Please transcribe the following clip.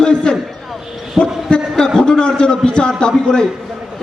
হয়েছেন, প্রত্যেকটা ঘটনার জন্য বিচার দাবি করে।